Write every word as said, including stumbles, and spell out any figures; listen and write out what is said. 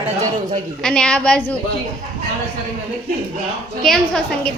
અને આ બાજુ કેમ છો સંગીત?